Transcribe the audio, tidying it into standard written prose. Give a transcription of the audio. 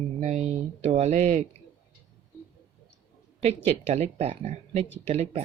ในตัวเลข 7กับเลข8นะเลข7กับเลข8